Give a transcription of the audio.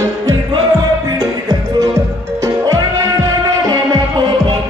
We grow up in the ghetto. Oh, no, no, no, mama, papa.